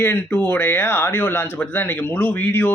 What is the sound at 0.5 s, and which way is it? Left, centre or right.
Speech, left.